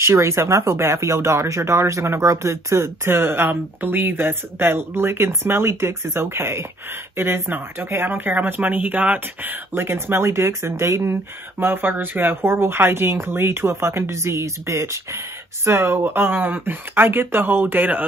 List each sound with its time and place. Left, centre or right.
0.0 s speech: right
7.2 s speech: right
11.6 s speech: right
15.6 s speech: right